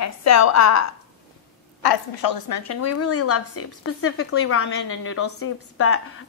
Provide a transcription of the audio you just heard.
So as Michelle just mentioned, we really love soup, specifically ramen and noodle soups, but